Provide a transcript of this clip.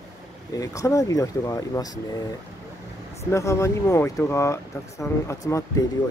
かなりの人がいますね。砂浜にも人がたくさん集まっているよう。